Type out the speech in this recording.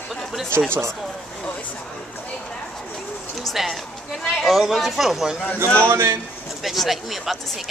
What is that? What's going on? Oh, it's Who's that? Good night. Where's your phone, man? Good morning. A bitch like me about to take.